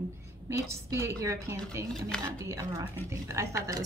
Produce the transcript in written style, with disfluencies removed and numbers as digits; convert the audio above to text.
It may just be a European thing. It may not be a Moroccan thing, but I thought that was